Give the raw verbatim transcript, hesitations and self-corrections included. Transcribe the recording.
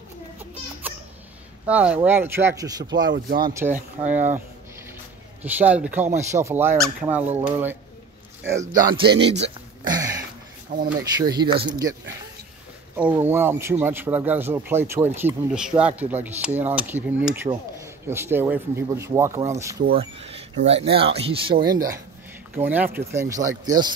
All right, we're out at Tractor Supply with Dante. I uh, decided to call myself a liar and come out a little early, as Dante needs it. I want to make sure he doesn't get overwhelmed too much, but I've got his little play toy to keep him distracted, like you see, and I'll keep him neutral. He'll stay away from people, just walk around the store. And right now, he's so into going after things like this.